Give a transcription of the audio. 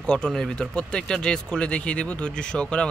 কটনের ভিতর। প্রত্যেকটা ড্রেস খুলে দেখিয়ে দিব, ধৈর্য সহকারে।